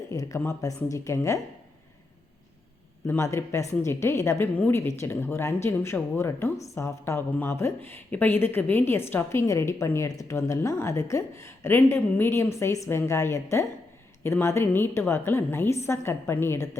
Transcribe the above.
இறுக்கமாக பிசைஞ்சிக்கங்க. இந்த மாதிரி பிசைஞ்சிட்டு இதை அப்படியே மூடி வச்சிடுங்க. ஒரு 5 நிமிஷம் ஊறட்டும், சாஃப்டாகும் மாவு. இப்போ இதுக்கு வேண்டிய ஸ்டஃபிங்கை ரெடி பண்ணி எடுத்துகிட்டு வந்துடலாம். அதுக்கு 2 மீடியம் சைஸ் வெங்காயத்தை இது மாதிரி நீட்டு வாக்கில் நைஸாக கட் பண்ணி எடுத்து.